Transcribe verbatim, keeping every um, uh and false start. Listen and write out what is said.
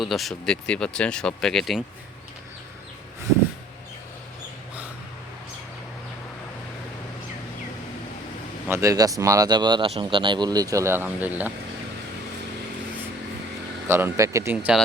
দর্শক দেখতেই পাচ্ছেন সব প্যাকেটিং। আমাদের গাছ মারা যাবার আশঙ্কা নাই বললেই চলে আলহামদুলিল্লাহ, কারণ প্যাকেটিং চারা।